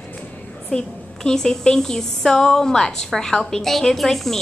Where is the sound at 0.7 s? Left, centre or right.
Centre.